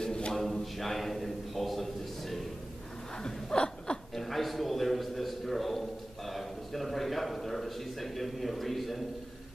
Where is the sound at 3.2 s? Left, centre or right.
Centre.